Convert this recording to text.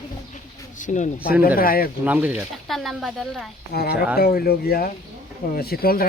চিননি? বাদল রায় একজন। নাম কি? একটার নাম বাদল রায়। আর আরেকটা হইল গিয়া শীতল।